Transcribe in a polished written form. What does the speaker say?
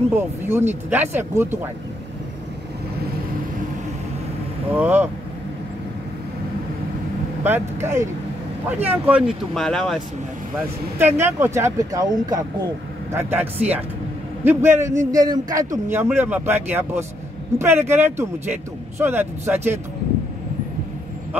Of unity. That's a good one. Oh. But kaili, ponyankoni tuma allowance in advance. Mtengeko chabe kaunka go ka taxi yaka. Nibwere ningene mkati mnyamule mabagi ya boss. Mpelekeretu mujetu so that tusachedwe.